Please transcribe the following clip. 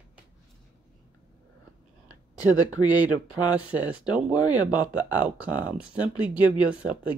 To the creative process. Don't worry about the outcome. Simply give yourself the